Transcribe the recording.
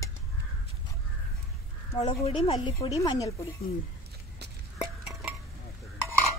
മുളക് പൊടി, മല്ലിപ്പൊടി, മഞ്ഞൾപ്പൊടി.